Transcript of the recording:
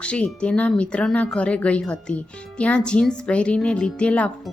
સાક્ષી તેના મિત્રના ઘરે ગઈ હતી. ત્યાં જીન્સ પહેરીને લીધેલા.